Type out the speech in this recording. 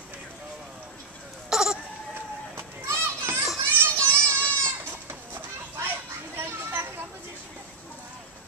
Right, you gotta get back in position.